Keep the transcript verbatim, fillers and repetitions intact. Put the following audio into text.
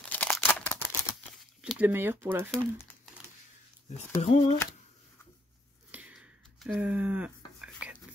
Peut-être le meilleur pour la fin. Espérons, hein. Euh, quatre.